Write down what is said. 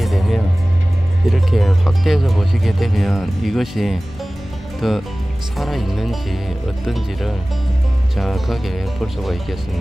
되면 이렇게 확대해서 보시게 되면 이것이 더 살아있는지 어떤지를 정확하게 볼 수가 있겠습니다.